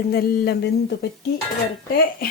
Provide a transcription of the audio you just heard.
ഇതെല്ലാം വെന്ത് പറ്റി വരട്ടെ.